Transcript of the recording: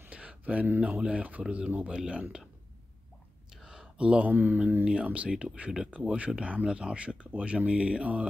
فإنه لا يغفر الذنوب إلا أنت. اللهم إني أمسيت أشهدك وأشهد حملة عرشك وجميع.